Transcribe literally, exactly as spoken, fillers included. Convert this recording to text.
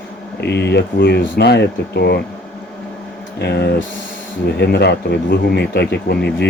І як ви знаєте, то е, генератори, двигуни, так як вони.